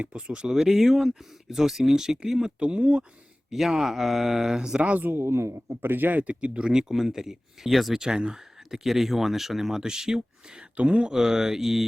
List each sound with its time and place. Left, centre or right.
0.0 s speech: right
0.5 s speech: centre
2.6 s speech: right
3.5 s speech: centre
4.8 s speech: right
5.2 s a woman's voice: right
5.8 s speech: right; by 7.9 s centre
7.9 s speech: centre
10.8 s speech: right
11.1 s speech: centre